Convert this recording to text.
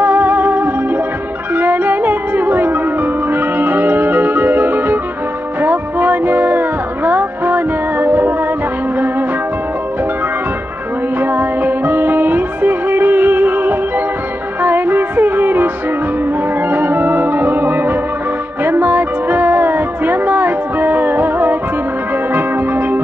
لا لا لا توني، ضافونا ضافونا الأحباب، ويا عيني سهري عيني سهري شموع، يا معتبات يا معتبات الباب.